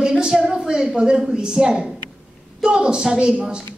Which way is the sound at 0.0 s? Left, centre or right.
Centre.